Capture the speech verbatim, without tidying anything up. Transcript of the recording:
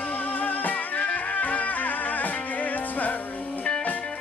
I get married.